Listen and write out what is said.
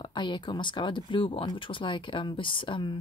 Eyeko mascara, the blue one, which was like with